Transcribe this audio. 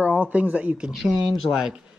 Are all things that you can change, like